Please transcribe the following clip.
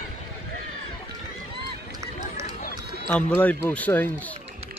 Unbelievable scenes.